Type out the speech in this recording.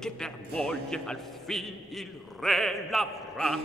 Che per moglie al fin il re l'avrà.